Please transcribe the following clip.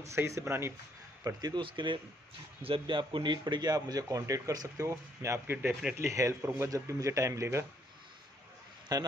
सही से बनानी पड़ती है। तो उसके लिए जब भी आपको नीड पड़ेगी आप मुझे कांटेक्ट कर सकते हो, मैं आपकी डेफिनेटली हेल्प करूँगा जब भी मुझे टाइम मिलेगा, है ना।